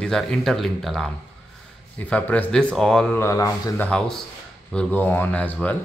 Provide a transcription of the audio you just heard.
These are interlinked alarm. If I press this, all alarms in the house will go on as well.